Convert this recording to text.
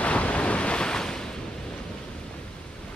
(no speech)